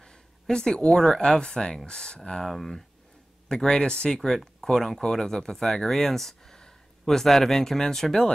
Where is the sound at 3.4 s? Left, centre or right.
Centre.